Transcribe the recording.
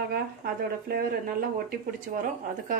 அதோட ஃப்ளேவர் நல்லா ஒட்டி பிடிச்சி வரும். அதுக்காக.